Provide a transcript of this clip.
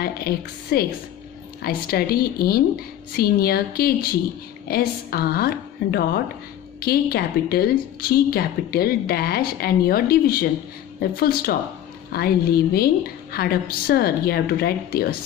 X6. I study in senior KG. SR dot K capital G capital dash and your division. Full stop. I live in Hadapsar. You have to write your